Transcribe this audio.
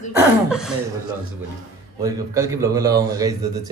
नहीं, लगाउँछु भोलि, भोलि कल के ब्लॉग में लगाऊंगा गाइस दो दो।